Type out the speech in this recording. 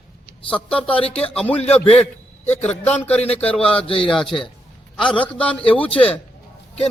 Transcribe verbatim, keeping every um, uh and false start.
સત્તર તારીખે અમૂલ્ય ભેટ એક રક્તદાન કરીને કરવા જઈ રહ્યા છે. આ રક્તદાન એવું છે કે